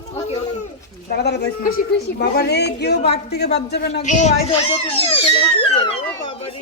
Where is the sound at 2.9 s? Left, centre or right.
Left.